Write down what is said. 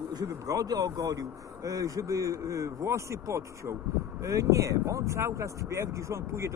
Żeby brodę ogolił, żeby włosy podciął. Nie, on cały czas twierdzi, że on pójdzie do